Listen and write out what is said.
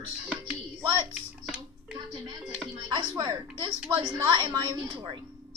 What? I swear, this was not in my inventory.